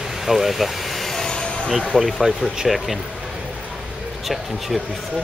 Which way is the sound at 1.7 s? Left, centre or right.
Centre.